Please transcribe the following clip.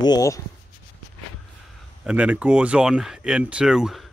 Wall, and then it goes on into